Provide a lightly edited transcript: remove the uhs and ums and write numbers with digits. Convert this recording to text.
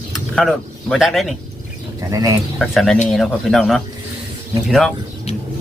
ข้าวโดดบ่จักได้นี่ จะแน่ ผักสะระแหน่เนาะพ่อพี่น้องเนาะ นี่พี่น้อง